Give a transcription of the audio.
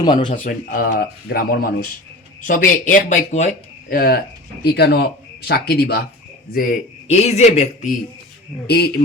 মানুষ আছেন, গ্রামের মানুষ সবে এক বাক্যয় এখানে সাক্ষী দিবা যে এই যে ব্যক্তি এই।